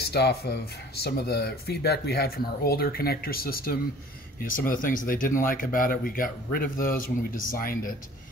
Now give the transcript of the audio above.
Based off of some of the feedback we had from our older connector system, some of the things that they didn't like about it, we got rid of those when we designed it.